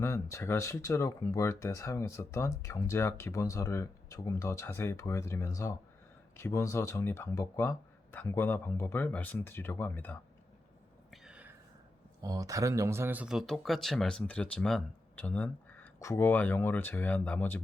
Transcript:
제가 실제로 공부할 때 사용했었던 경제학 기본서를 조금 더 자세히 보여드리면서 기본서 정리 방법과 단권화 방법을 말씀드리려고 합니다. 다른 영상에서도 똑같이 말씀드렸지만 저는 국어와 영어를 제외한 나머지